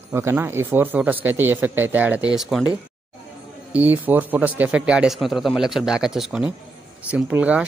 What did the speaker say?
ఓకేనా? ఈ 4 ఫొటోస్కి అయితే ఎఫెక్ట్ అయితే యాడ్ అయితే చేసుకోండి. ఈ 4 ఫొటోస్కి ఎఫెక్ట్ యాడ్ చేసుకున్న తర్వాత మళ్ళీ ఒకసారి బ్యాక్ వచ్చేసుకొని సింపుల్గా.